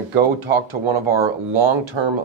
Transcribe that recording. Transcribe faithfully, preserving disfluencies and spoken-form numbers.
Go talk to one of our long-term